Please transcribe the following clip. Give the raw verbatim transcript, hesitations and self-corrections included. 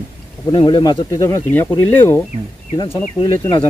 Opening হ'লে মাজতে তাৰমানে ধুনীয়া কৰিলেও কিমান চনত কৰিলে সেইটো নাজানো।